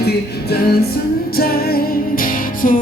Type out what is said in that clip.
ที่เธอสนใจ